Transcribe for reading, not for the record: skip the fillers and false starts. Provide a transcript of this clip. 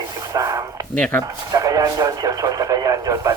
43 เนี่ยครับ จักรยานยนต์เฉียวชนจักรยานยนต์บาด